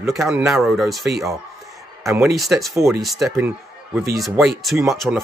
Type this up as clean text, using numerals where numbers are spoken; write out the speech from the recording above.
Look how narrow those feet are. And when he steps forward, he's stepping with his weight too much on the